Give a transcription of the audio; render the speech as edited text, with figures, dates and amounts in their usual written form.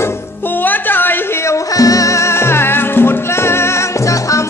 หัวใจเหี่ยวแห้งหมดแรงจะทำ